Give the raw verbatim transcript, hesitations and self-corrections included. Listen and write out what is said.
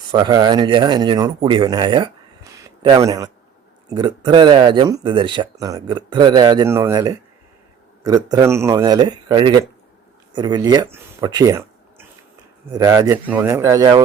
സഹ അനുജ, അനുജനോട് കൂടിയവനായ രാമനാണ്. ഗൃധ്രരാജം ദദർശ എന്നാണ്. ഗൃധ്രരാജൻ എന്ന് പറഞ്ഞാൽ, ഗൃധ്രൻ എന്ന് പറഞ്ഞാൽ കഴുകൻ, ഒരു വലിയ പക്ഷിയാണ്. രാജൻ എന്ന് പറഞ്ഞാൽ രാജാവ്.